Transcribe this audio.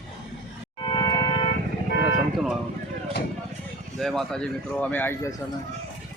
સંતનો. જય માતાજી મિત્રો, અમે આવી ગયા છે અને.